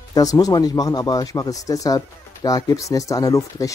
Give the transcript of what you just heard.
Das muss man nicht machen, aber ich mache es deshalb, da Gipsnester an der Luft recht